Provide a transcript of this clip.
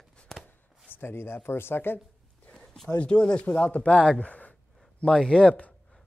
Steady that for a second. If I was doing this without the bag, my hip